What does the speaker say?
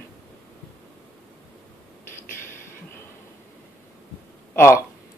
Ah.